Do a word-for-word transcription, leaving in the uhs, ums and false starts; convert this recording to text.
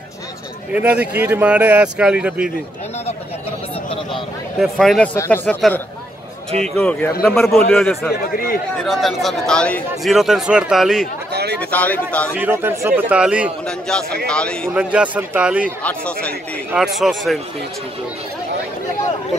इन्हां दी की डिमांड है इस काली डब्बी दी? इन्हां दा पचहत्तर पचहत्तर हज़ार। ते फाइनल सत्तर सत्तर। ठीक हो गया। नंबर बोलियो जे सर। जीरो तीन सौ बताली। जीरो तीन सौ अड़ताली। बताली बताली। जीरो तीन सौ बताली। उनंजा संताली। उनंजा संताली। आठ सौ सैंती। आठ सौ सैंती। ठीक हो गया। तो।